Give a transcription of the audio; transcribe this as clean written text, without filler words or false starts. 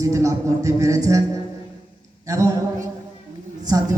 লাভ করতে পেরেছেন এবং।